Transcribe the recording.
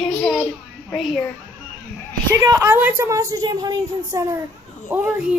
His head right here. Check out I Lights Up Monster Jam Huntington Center over here.